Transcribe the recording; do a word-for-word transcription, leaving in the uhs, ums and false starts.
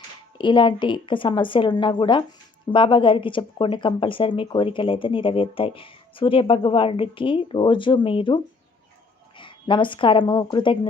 ఇలాంటి సమస్యలు ఉన్నా కూడా బాబా గారికి చెప్పుకోండి, కంపల్సరీ మీ కోరికలు అయితే నెరవేరుతాయి. సూర్య భగవానుడికి రోజు మీరు నమస్కారము, కృతజ్ఞత.